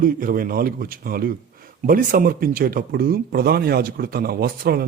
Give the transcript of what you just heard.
24 వచనాలు. బలి సమర్పించేటప్పుడు ప్రధాన యాజకుడు తన వస్త్రాలను